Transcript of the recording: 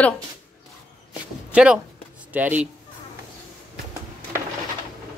चलो चलो स्टेडी।